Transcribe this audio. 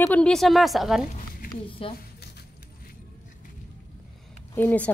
Ini pun bisa masak kan? Bisa. Ini.